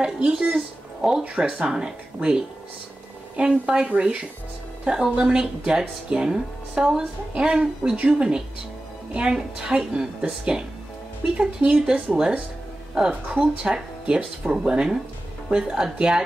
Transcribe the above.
That uses ultrasonic waves and vibrations to eliminate dead skin cells and rejuvenate and tighten the skin. We continue this list of CoolTech gifts for women with a